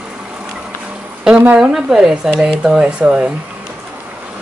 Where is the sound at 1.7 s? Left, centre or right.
Centre.